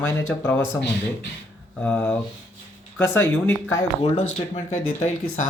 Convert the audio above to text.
महिन्याच्या प्रवासामध्ये कसा युनिक काय गोल्डन स्टेटमेंट काय देता येईल की 6